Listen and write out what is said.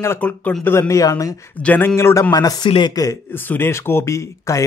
കൊണ്ട് തന്നെയാണ് ജനങ്ങളുടെ മനസ്സിലേക്ക് സുരേഷ് ഗോപി.